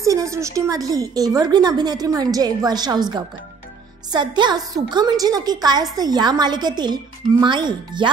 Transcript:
सिनेसृष्टीमधली evergreen अभिनेत्री म्हणजे वर्षा उसगावकर. सध्या सुख म्हणजे नक्की काय असतं या मालिकेतील माई या.